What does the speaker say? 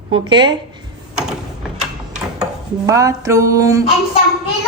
Okay, bathroom. And some.